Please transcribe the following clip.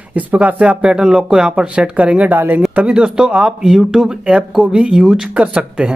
इस प्रकार से आप पैटर्न लॉक को यहाँ पर सेट करेंगे, डालेंगे, तभी दोस्तों आप YouTube app को भी यूज कर सकते हैं।